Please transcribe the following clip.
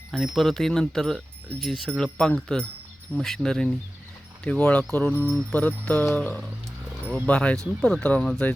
आणि परतही नंतर जे सगळं पांगतं मशिनरीनी ते गोळा करून परत भरायचं आणि परत रानात जायचं.